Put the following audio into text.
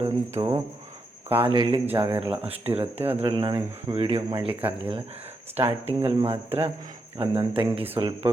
ಅಂತೂ ಕಾಲು ಇಡ್ಲಿಕ್ಕೆ ಜಾಗ ಇರಲ್ಲ, ಅಷ್ಟಿರುತ್ತೆ. ಅದರಲ್ಲಿ ನನಗೆ ವೀಡಿಯೋ ಮಾಡಲಿಕ್ಕಾಗಲಿಲ್ಲ. ಸ್ಟಾರ್ಟಿಂಗಲ್ಲಿ ಮಾತ್ರ ಅದು ನನ್ನ ತಂಗಿ ಸ್ವಲ್ಪ.